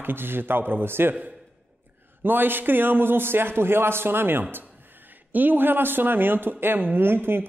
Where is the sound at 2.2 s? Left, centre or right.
Right.